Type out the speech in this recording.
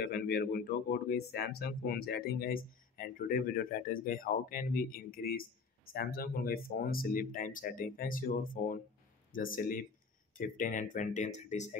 And we are going to talk about guys Samsung phone setting guys, and today video title is guys how can we increase Samsung phone guys phone sleep time setting. Friends, your phone just sleep 15 and 20 and 30 seconds.